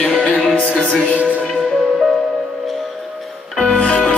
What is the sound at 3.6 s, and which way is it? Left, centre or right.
Music, left.